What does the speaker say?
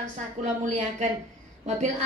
Tansah kula muliakan. Wabil.